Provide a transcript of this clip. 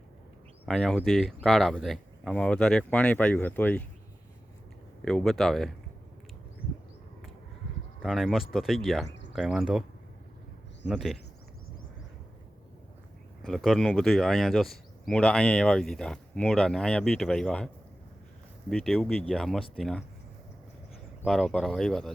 અહીંયા સુધી કાળા બધાય. આમાં વધારે એક પાણી પાયું છે તોય એવું બતાવે. ધાણા મસ્ત થઈ ગયા, કાંઈ વાંધો નથી. એટલે ઘરનું બધું અહીંયા જસ મૂળા અહીંયા વાવી દીધા, મૂળાને અહીંયા બીટ વાવ્યા હે. બીટ એ ઉગી ગયા મસ્તીના, પારો પારો વાવ્યા હતા.